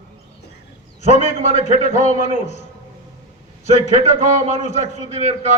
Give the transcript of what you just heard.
শ্রমিক মানে খেটে খাওয়া মানুষ। সেই খেটে খাওয়া মানুষ 100 দিনের কাজ।